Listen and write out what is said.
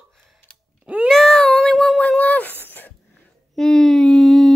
No, only one wing left.